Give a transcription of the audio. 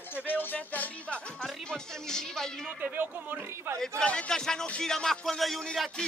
Te veo desde arriba, arriba entre mis rival y no te veo como rival. El planeta ya no gira más cuando hay un iraquí.